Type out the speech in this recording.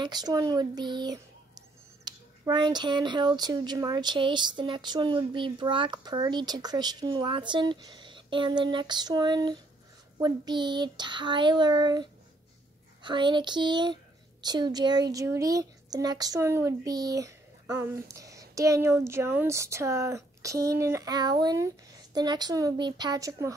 Next one would be Ryan Tannehill to Ja'Marr Chase. The next one would be Brock Purdy to Christian Watson. And the next one would be Tyler Heinicke to Jerry Jeudy. The next one would be Daniel Jones to Keenan Allen. The next one would be Patrick Mahomes.